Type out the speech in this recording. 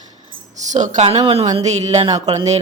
So கணவன் வந்து இல்லை, நான் குழந்தைய.